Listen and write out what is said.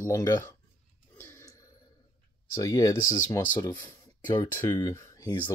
Longer. So yeah, this is my sort of go-to. He's the